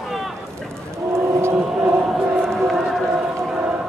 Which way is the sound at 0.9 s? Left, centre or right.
Right.